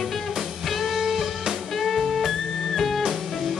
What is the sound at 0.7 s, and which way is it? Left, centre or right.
Music, centre.